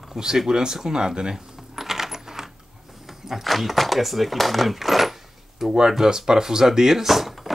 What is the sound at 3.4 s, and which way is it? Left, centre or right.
Speech, centre.